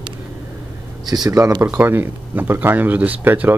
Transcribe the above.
Ці сідла на паркані вже десь 5 років.